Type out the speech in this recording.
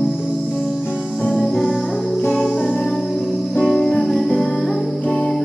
(no speech)